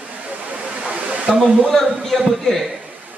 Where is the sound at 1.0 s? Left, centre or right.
Right.